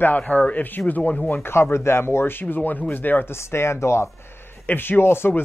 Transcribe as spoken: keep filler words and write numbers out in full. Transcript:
About her, if she was the one who uncovered them, or if she was the one who was there at the standoff, if she also was.